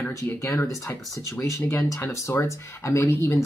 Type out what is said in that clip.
Energy again, or this type of situation again, Ten of Swords, and maybe even